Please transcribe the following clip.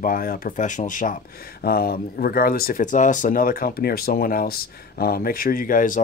By a professional shop. Regardless if it's us, another company, or someone else, make sure you guys